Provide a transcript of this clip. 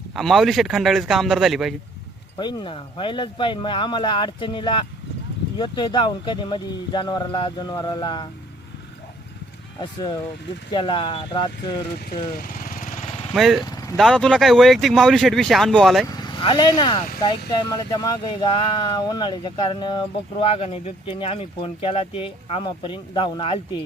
माऊली शेठ खंडागळेच का आमदार झाली पाहिजे? होईन ना, व्हायलाच पाहिजे. मग आम्हाला अडचणीला येतोय धावून कधी मधी जनावराला जनावराला असं बिबट्याला राच रुच. म्हणजे दादा, तुला काय वैयक्तिक माऊली शेठ विषयी अनुभव आलाय? आलंय ना, काही टायमाला त्या मागे का उन्हाळ्याच्या कारण बकरू वाघाने बिबट्याने आम्ही फोन केला, ते आम्हापर्यंत धावून आलते.